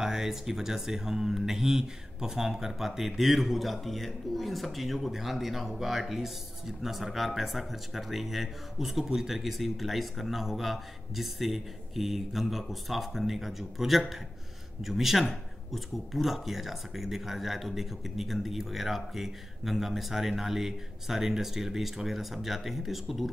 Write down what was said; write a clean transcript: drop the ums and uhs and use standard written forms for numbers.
है, इसकी वजह से हम नहीं परफॉर्म कर पाते, देर हो जाती है। तो इन सब चीज़ों को ध्यान देना होगा। एटलीस्ट जितना सरकार पैसा खर्च कर रही है उसको पूरी तरीके से यूटिलाइज़ करना होगा, जिससे कि गंगा को साफ़ करने का जो प्रोजेक्ट है, जो मिशन है, उसको पूरा किया जा सके। देखा जाए तो देखो कितनी गंदगी वगैरह आपके गंगा में, सारे नाले, सारे इंडस्ट्रियल वेस्ट वगैरह सब जाते हैं, तो इसको दूर।